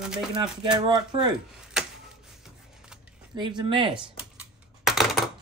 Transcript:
Big enough to go right through. Leaves a mess.